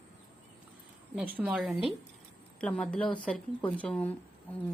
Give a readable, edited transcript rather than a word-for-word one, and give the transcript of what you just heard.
Next model అండి. ఇట్లా మధ్యలో వచ్చేసరికి కొంచెం.